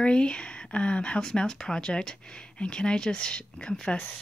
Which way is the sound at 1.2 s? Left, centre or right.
Centre.